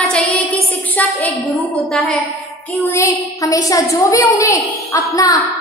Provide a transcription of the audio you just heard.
चाहिए कि शिक्षक एक गुरु होता है, कि उन्हें हमेशा जो भी उन्हें अपना।